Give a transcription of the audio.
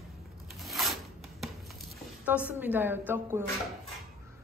떴습니다요. 떴고요.